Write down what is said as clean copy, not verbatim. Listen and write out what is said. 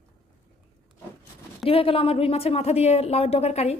Ready হয়ে গেল আমার রুই মাছের মাথা দিয়ে লাউয়ের ডগার কারি।